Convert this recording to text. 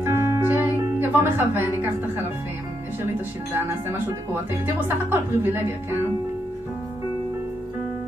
שיבוא מכוון, ייקח את החלפים, ישאיר לי את השלדה, נעשה משהו דקורטיבי. תראו, סך הכל פריבילגיה, כן?